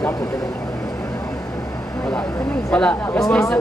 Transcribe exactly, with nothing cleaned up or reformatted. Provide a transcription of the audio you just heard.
Voilà. Voilà.